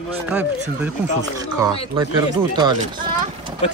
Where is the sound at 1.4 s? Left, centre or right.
Centre.